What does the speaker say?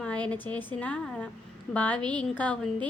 ఆయన చేసిన బావి ఇంకా ఉంది.